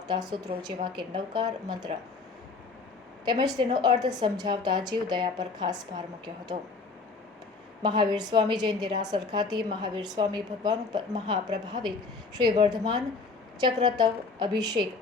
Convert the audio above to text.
સૂત્રો જેવા કે નવકાર મંત્ર તેમજ તેનો અર્થ સમજાવતા જીવદયા પર ખાસ ભાર મૂક્યો હતો. મહાવીર સ્વામી જૈન દેરાસર ખાતે મહાવીર સ્વામી ભગવાન ઉપર મહાપ્રભાવિક શ્રી વર્ધમાન ચક્રતવ અભિષેક.